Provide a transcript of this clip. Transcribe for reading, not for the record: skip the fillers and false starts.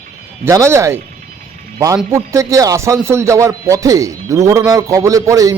জানা যায়, বার্নপুর থেকে আসানসোল যাওয়ার পথে দুর্ঘটনার কবলে পড়ে এই